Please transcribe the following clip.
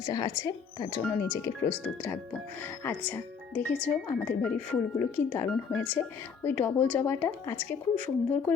আছে, তার জন্য নিজেকে প্রস্তুত রাখবো। আচ্ছা, দেখেছো আমাদের বাড়ির ফুলগুলো কি দারুণ হয়েছে? ওই ডবল জবাটা আজকে খুব সুন্দর করে।